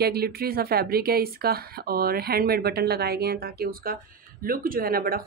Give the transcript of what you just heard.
Glittery सा fabric है इसका और हैंडमेड बटन लगाए गए हैं ताकि उसका लुक जो है ना बड़ा।